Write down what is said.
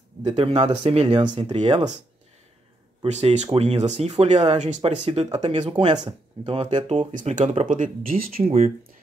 Determinada semelhança entre elas, por ser escurinhas assim, folhagens parecidas até mesmo com essa. Então eu até estou explicando para poder distinguir.